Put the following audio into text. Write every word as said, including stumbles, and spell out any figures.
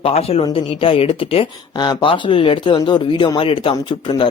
Parcel வந்து நீட்டாக எடுத்துட்டு, பார்சல் எடுத்து வந்து ஒரு வீடியோ மாதிரி எடுத்து அமுச்சு விட்டுருந்தாரு.